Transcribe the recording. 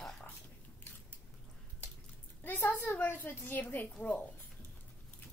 Are awesome. This also works with the zebra cake rolls.